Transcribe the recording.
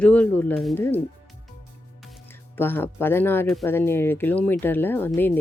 திருவள்ளூர்லேருந்து 16-17 கிலோமீட்டரில் வந்து இந்த